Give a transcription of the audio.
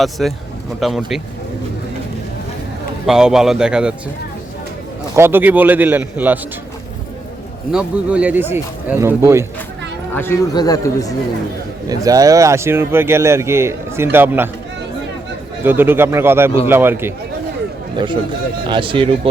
আছে মোটামুটি, পাও ভালো দেখা যাচ্ছে। কত কি বলে দিলেন লাস্ট? 90 বলে দিছি। 90? 80-র উপরে যাতে বেশি দিলাম। যাই হোক, 80-র উপরে গেলে আর কি চিন্তা ভাবনা, যতটুকু আপনার কথায় বুঝলাম আর কি। দর্শক, 80-র উপর।